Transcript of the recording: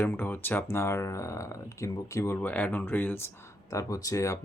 যেমনটা হচ্ছে আপনার কি বলবো, add on reels, তারপর হচ্ছে।